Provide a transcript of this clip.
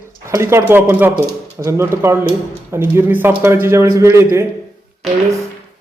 खाली काढतो आपण जातो, असं नट काढले आणि गिरणी साफ करायची ज्यावेळेस वेळ येते त्यावेळेस.